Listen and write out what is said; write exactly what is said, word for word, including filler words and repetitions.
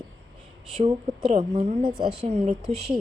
शिवपुत्र म्हणूनच असे मृत्यूशी.